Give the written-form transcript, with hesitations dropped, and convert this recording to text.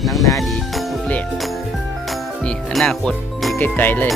หนังหนาดีลูกแรก นี่อนาคตอีกไกลๆเลย